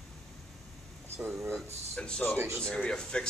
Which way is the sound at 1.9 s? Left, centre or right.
Centre.